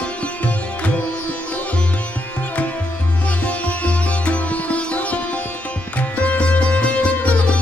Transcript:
(no speech)